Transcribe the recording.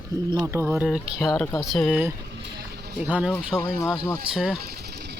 নটবরের খেয়ার কাছে এখানেও সবাই মাছ মারছে।